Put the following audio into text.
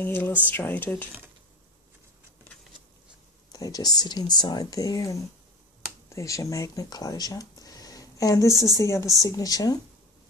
Illustrated. They just sit inside there, and there's your magnet closure. And this is the other signature.